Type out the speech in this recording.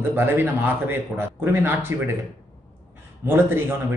பலவீனம் ஆகவே கூடாது. குருவின் ஆட்சி வீடுகள் மூலத்திரிகோண.